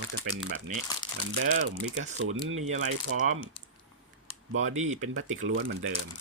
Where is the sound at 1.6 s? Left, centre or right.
Right.